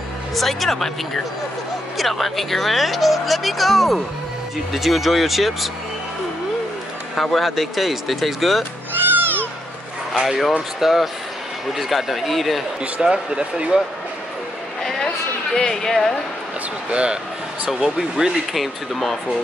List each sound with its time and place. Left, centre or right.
0.3 s speech: centre
7.2 s speech: centre
9.1 s a sound: right
10.1 s speech: centre
13.0 s speech: centre
14.8 s a sound: centre
15.5 s speech: centre
16.9 s speech: right
17.6 s speech: centre